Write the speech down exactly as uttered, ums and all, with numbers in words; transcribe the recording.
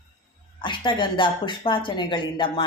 ಅಷ್ಟಗಂಧ ಪುಷ್ಪಾರ್ಚನೆಗಳಿಂದ.